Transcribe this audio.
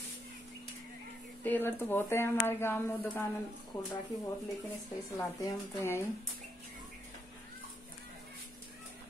Taylor तो बहुत है हमारे गांव में, दुकान खोल रखी बहुत, लेकिन इस पे सिलाते हैं हम तो यहीं।